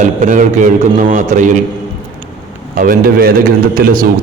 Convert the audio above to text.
കൽപ്പനകൾ കേൾക്കുന്ന മാത്രയിൽ അവന്റെ വേദഗ്രന്ഥത്തിലെ.